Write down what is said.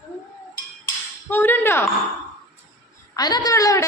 മോരുണ്ടോ? അതിനകത്ത് വെള്ളം എവിടെ?